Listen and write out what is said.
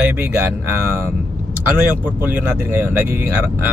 Kaibigan, ano yung portfolio natin ngayon? Nagiging